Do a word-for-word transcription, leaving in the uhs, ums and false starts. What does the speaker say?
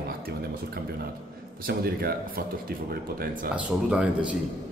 Un attimo, andiamo sul campionato. Possiamo dire che ha fatto il tifo per il Potenza? Assolutamente sì.